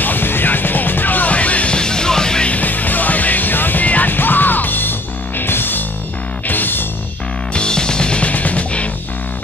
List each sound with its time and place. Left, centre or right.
0.0 s music: left; by 2.5 s centre
2.5 s music: left
7.5 s music: centre